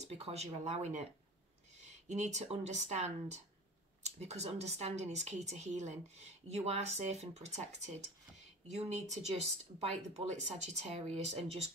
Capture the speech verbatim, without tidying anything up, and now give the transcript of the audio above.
Because you're allowing it. You need to understand, because understanding is key to healing. You are safe and protected. You need to just bite the bullet, Sagittarius, and just